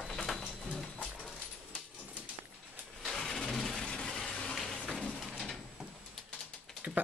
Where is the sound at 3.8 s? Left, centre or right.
Centre.